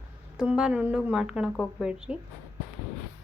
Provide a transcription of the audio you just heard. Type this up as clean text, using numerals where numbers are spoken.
ತುಂಬ ನುಣ್ಣಗೆ ಮಾಡ್ಕೊಳಕ್ಕೆ ಹೋಗಬೇಡ್ರಿ.